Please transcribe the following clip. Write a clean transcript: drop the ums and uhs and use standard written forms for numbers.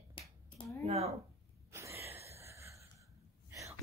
No.